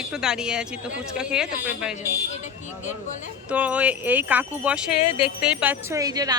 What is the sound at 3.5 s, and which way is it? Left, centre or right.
Speech, centre.